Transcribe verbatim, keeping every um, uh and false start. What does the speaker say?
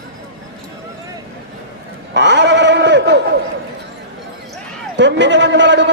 ఆరవ రౌండ్ తొమ్మిది వందల అడుగులు.